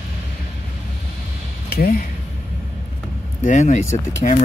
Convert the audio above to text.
Okay. Then let me set the camera.